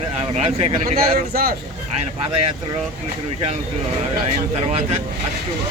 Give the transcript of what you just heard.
రాజశేఖర రెడ్డి గారు ఆయన పాదయాత్రలో చూసిన విషయాలను అయిన తర్వాత ఫస్ట్.